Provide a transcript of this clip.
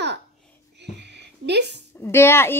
This. Der.